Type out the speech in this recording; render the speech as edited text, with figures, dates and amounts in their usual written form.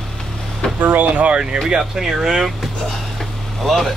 We're rolling hard in here. We got plenty of room. I love it.